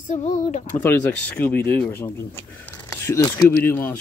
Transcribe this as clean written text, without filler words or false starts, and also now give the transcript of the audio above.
I thought he was like Scooby-Doo or something. The Scooby-Doo monster.